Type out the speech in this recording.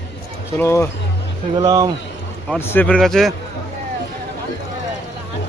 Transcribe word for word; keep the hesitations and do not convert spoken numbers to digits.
চলো, এসে গেলাম আরসিএফের কাছে।